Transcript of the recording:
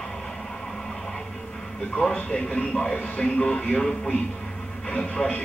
The course taken by a single ear of wheat in a threshing